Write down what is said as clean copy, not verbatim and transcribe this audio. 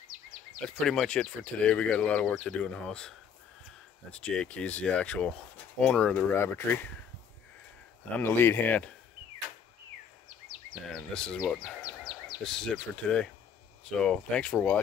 That's pretty much it for today. We got a lot of work to do in the house. That's Jake. He's the actual owner of the rabbitry. I'm the lead hand. And this is it for today. So thanks for watching.